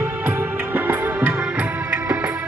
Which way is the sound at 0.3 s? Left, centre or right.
Right.